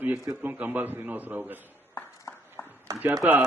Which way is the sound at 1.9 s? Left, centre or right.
Left.